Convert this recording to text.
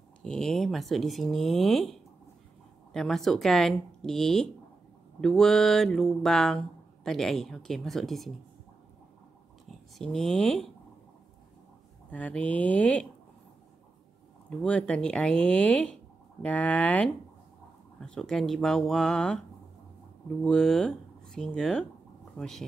Okey, masuk di sini dan masukkan di dua lubang tali air. Okey, masuk di sini. Okey, sini. Tarik dua tali air dan masukkan di bawah dua single crochet.